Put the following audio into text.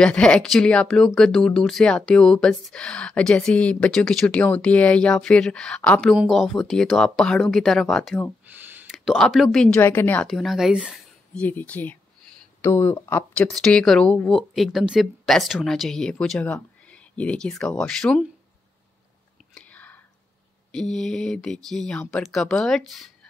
जाता है। एक्चुअली आप लोग दूर दूर से आते हो, बस जैसे ही बच्चों की छुट्टियां होती है या फिर आप लोगों को ऑफ होती है तो आप पहाड़ों की तरफ आते हो, तो आप लोग भी इंजॉय करने आते हो ना गाइज़। ये देखिए, तो आप जब स्टे करो वो एकदम से बेस्ट होना चाहिए वो जगह। ये देखिए इसका वॉशरूम, ये देखिए यहाँ पर कबर्ड्स।